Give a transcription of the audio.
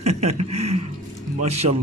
Maşallah.